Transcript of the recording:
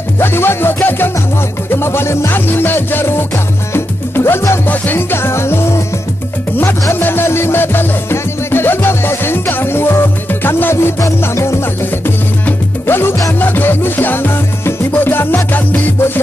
Ediwedu Okeke na nwa ịmakwali na anyị mejere ụka. Olu mbọsị m ga-anwụ, mmadụ ememela ime ebele. Olu mbọsị m ga-anwụ o, ka nnaba ibe nna m nna ya ebili. Olu ga-ana ka olu si ana, Igbo ga-ana ka ndị Igbo si.